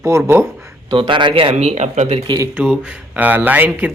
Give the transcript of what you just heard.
পড়ব। তো তার আগে আমি আপনাদেরকে একটু লাইন কিন্তু।